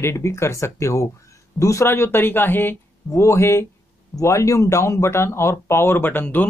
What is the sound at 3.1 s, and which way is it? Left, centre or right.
Speech, left.